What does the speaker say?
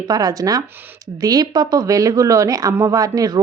దీపారాధన దీపపు వెలుగులోనే అమ్మవారిని.